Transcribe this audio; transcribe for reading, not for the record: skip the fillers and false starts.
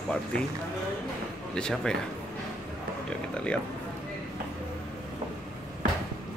Party. Ada siapa ya? Yuk kita lihat.